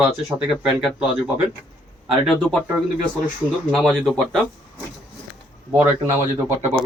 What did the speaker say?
আছে, সাথে একটা প্যান্ট কাট প্লাজো পাবেন। আর এটা দোপাট্টাও কিন্তু বেশ অনেক সুন্দর নামাজি দোপাট্টা, বড় একটা নামাজি দোপাট্টা পাবেন।